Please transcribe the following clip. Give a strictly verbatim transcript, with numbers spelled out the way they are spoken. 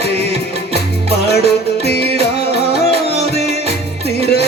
മടുത്തിടാതെ. സ്ഥിര.